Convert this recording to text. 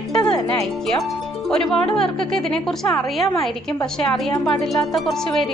പെട്ടെന്ന് തന്നെ അയക്കുക. ഒരുപാട് പേർക്കൊക്കെ ഇതിനെക്കുറിച്ച് അറിയാമായിരിക്കും, പക്ഷേ അറിയാൻ പാടില്ലാത്ത കുറച്ച് പേര്.